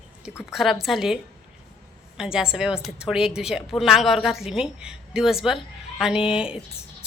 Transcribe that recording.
ती खूप खराब झाली आहे. म्हणजे असं व्यवस्थित थोडी एक दिवशी पूर्ण अंगावर घातली मी दिवसभर आणि.